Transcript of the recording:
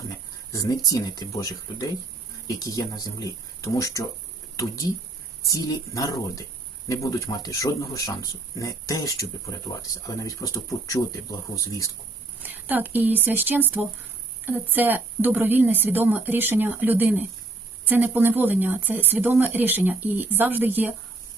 Знецінити Божих людей, які є на землі, тому що тоді цілі народи не будуть мати жодного шансу не те, щоб порятуватися, але навіть просто почути благу звістку. Так, і священство – це добровільне свідоме рішення людини. Це не поневолення, це свідоме рішення і завжди є.